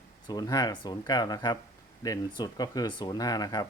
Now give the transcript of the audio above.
05 กับ 09 นะครับ เด่นสุดก็คือ 05 นะครับ